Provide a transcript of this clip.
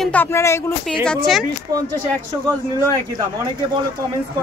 কিন্তু আপনারা এগুলো পেয়ে যাচ্ছেন। 20, 50, 100 গজ নিলেও একই দাম। অনেকে বলে কমেন্টস।